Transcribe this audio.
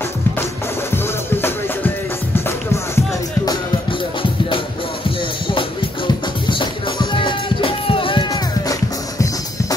Going up this break of legs, the Rock Steady crew, and I represent down at Bronx, man, Puerto Rico. Be checking out my man DJ Flag.